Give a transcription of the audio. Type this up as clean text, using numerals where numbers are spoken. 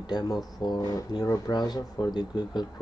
Demo for NeuroBrowser for the Google